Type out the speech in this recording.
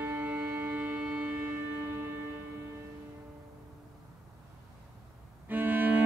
(no speech)